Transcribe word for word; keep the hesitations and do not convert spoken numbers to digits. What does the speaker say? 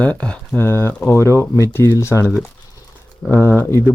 ഓരോ മെറ്റീരിയൽസാണിത്. ഇത്.